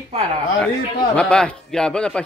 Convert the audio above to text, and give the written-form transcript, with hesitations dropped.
Pará. Uma parte, gravando a partir.